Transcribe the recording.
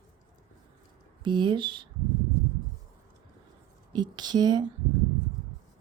1, 2.